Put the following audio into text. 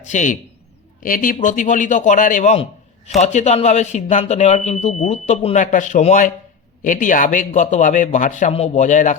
এটি প্রতিফলিত করার এবং সচেতনভাবে সিদ্ধান্ত নেওয়ার কিন্তু গুরুত্বপূর্ণ একটা সময়। এটি আবেগগতভাবে ভারসাম্য বজায় রাখা।